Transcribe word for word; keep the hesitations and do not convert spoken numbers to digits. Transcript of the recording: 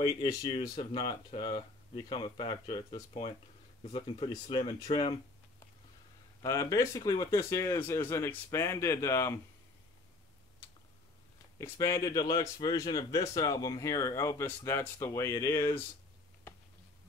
Weight issues have not uh, become a factor at this point. He's looking pretty slim and trim. Uh, basically what this is, is an expanded, um, expanded deluxe version of this album here, Elvis, That's the Way It Is.